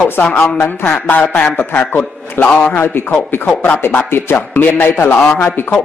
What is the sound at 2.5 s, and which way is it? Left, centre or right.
Speech, left.